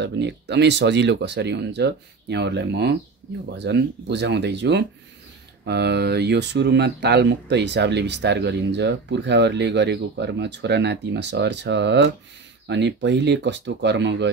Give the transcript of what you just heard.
पनि एकदमै सजिलो कसरी हुन्छ यहाँहरूलाई म यो भजन बुझाउँदैछु। यो सुरुमा तालमुक्त हिसाबले विस्तार गरिन्छ। पुर्खाहरूले गरेको कर्म छोरा नातिमा सर्छ, अनि पहिले कस्तो कर्म।